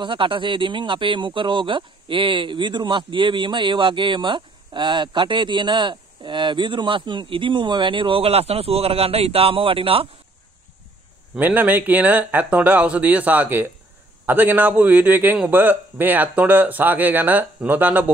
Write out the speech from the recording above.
කට සේදීමෙන් අපේ මුඛ රෝග, ඒ වීදුරු මස් දියවීම, ඒ වගේම කටේ තියෙන වීදුරු මස් ඉදිමුම වැනි රෝග ලක්ෂණ සුව කරගන්න ඉතාම වටිනා. මෙන්න මේ කියන ඇත්හොඬ ඖෂධීය ශාකය. අද ගෙනාපු වීඩියෝ එකෙන් ඔබ මේ ඇත්හොඬ ශාකය ගැන නොදන්න.